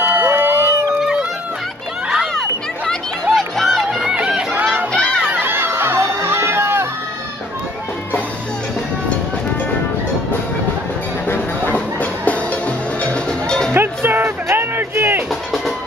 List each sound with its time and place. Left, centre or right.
0.0 s a sound: right
3.3 s music: centre
4.1 s run: centre
5.2 s music: right
11.2 s music: left; by 13.7 s centre
13.7 s music: right